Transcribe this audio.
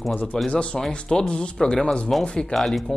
Com as atualizações, todos os programas vão ficar ali com